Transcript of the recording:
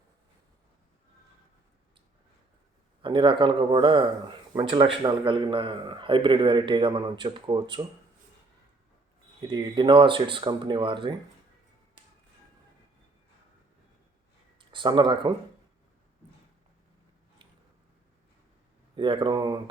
అన్ని రకాలుగా కూడా మంచి లక్షణాలు కలిగిన హైబ్రిడ్ వెరైటీగా మనం చెప్పుకోవచ్చు. ఇది డినోవా సీడ్స్ కంపెనీ వారిది సన్న రకం. ఇది ఎకరం.